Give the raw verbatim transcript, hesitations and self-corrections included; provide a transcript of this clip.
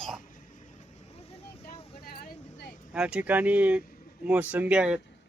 ह्या ठिकाणी मोसंबी आहेत.